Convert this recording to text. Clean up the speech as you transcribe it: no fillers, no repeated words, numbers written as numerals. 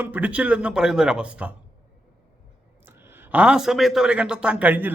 പിടിച്ചില്ലെന്നും പറയുന്നൊരവസ്ഥ. ആ സമയത്ത് അവരെ കണ്ടെത്താൻ കഴിഞ്ഞില്ല.